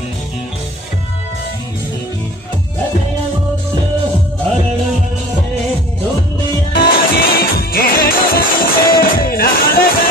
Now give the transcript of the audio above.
ಲತೆಯ ಮುತ್ತು ಅರಳುವಂತೆ ದುಂಬಿಯಾಗಿ ಕೇಳುವಂತೆ.